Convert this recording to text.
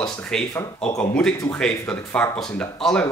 Te geven. Ook al moet ik toegeven dat ik vaak pas in de